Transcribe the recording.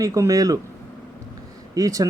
నీకు మేలు. ఈ చిన్న.